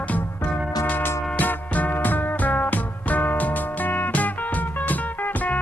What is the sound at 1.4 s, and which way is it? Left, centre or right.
Music, left.